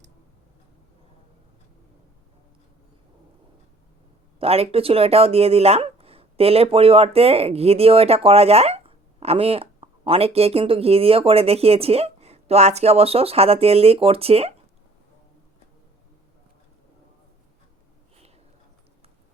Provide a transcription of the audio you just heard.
তো আর একটু ছিল, এটাও দিয়ে দিলাম। তেলের পরিবর্তে ঘি দিয়েও এটা করা যায়। আমি অনেক কেক কিন্তু ঘি দিয়েও করে দেখিয়েছি, তো আজকে অবশ্য সাদা তেল দিয়েই করছি।